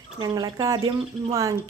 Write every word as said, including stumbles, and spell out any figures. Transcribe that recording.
ഞങ്ങളൊക്കെ ആദ്യം വാങ്ങി.